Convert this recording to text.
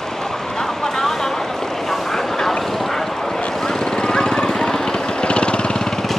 Nó không có nói đâu.